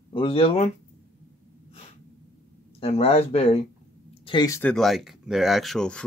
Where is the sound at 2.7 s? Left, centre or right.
Centre.